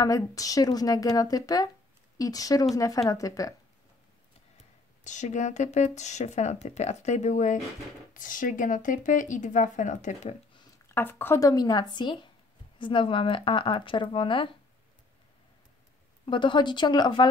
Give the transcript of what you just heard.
Mamy trzy różne genotypy i trzy różne fenotypy. Trzy genotypy, trzy fenotypy. A tutaj były trzy genotypy i dwa fenotypy. A w kodominacji znowu mamy AA czerwone, bo to chodzi ciągle o